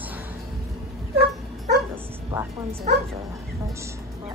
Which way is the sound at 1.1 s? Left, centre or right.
Right.